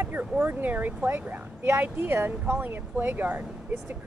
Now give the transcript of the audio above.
Your ordinary playground. The idea in calling it PlayGarden is to